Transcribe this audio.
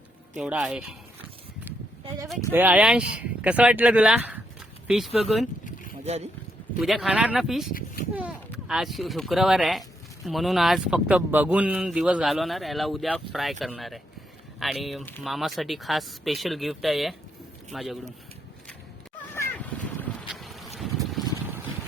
तेवढा आहे. ए आयांश, कसं वाटलं तुला फिश बघून? मजा आली. उद्या खाणार ना फिश? आज शुक्रवार आहे म्हणून आज फक्त बघून दिवस घालवणार, याला उद्या फ्राय करणार आहे. आणि मामासाठी खास स्पेशल गिफ्ट आहे हे माझ्याकडून.